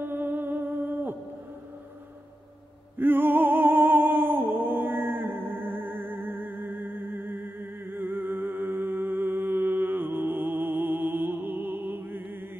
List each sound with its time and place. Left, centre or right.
0.0 s humming: right
3.0 s music: right